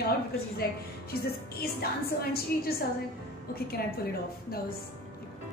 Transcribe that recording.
Out because he's like, she's this ace dancer, and she just, I was like, okay, can I pull it off? That was.